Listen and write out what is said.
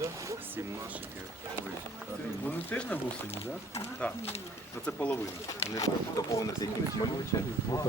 Сім наших. Вони теж на гусені, так? Так. Ну це половина. Вони доповнені якимось малюнком.